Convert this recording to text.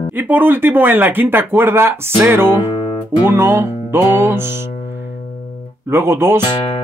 Y por último en la quinta cuerda 0, 1, 2, luego 2,